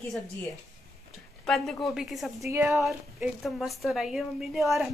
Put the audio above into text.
की सब्जी है, बंद गोभी की सब्जी है और एकदम मस्त बनाई है मम्मी ने। और।